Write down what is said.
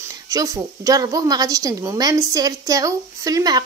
شوفوا جربوه ما غاديش تندموا، même السعر تاعو في المعقول.